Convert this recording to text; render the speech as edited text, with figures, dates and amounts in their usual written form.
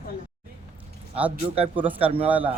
आज जो काही पुरस्कार मिळाला.